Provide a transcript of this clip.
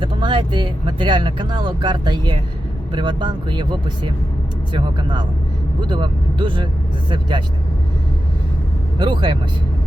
Допомагайте матеріально каналу, карта є Приватбанку, є в описі цього каналу. Буду вам дуже за це вдячним. Рухаємось.